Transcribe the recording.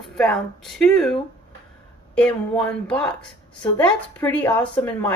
Found two in one box. So that's pretty awesome in my